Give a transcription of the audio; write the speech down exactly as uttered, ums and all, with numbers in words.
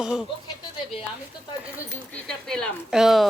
ও খেতে দেবে, আমি তো তার জন্য ডিউটিটা পেলাম। ও।